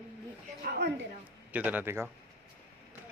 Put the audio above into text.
अंधेरा। कितना दिखा?